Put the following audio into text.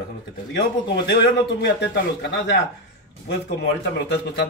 Son los que te... Yo, pues como te digo, yo no estoy muy atento a los canales, o sea, pues como ahorita me lo estás contando.